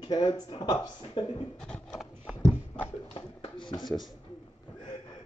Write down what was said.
Can't stop saying. She's just.